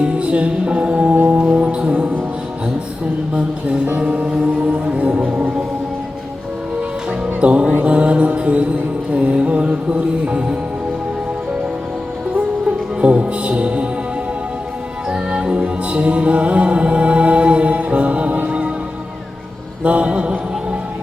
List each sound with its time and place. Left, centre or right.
0.0 s music: right
3.9 s music: right
7.4 s music: right
12.6 s music: right
15.1 s music: centre
19.8 s mantra: right